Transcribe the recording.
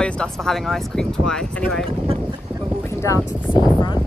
Us for having ice cream twice. Anyway, we're walking down to the seafront.